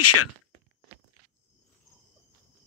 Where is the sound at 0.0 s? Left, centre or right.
Left.